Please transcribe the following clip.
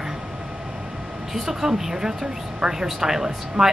Do you still call them hairdressers or hairstylists?